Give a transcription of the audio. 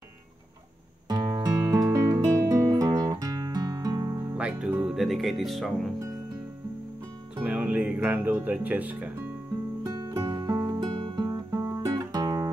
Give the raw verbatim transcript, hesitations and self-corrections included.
I'd like to dedicate this song to my only granddaughter, Cheska.